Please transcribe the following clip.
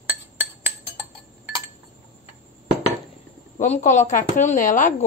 Vamos colocar canela a